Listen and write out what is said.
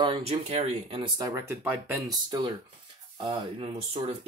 Starring Jim Carrey, and it's directed by Ben Stiller. It was sort of